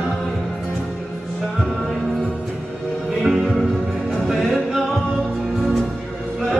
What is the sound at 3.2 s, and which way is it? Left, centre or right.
Music, centre.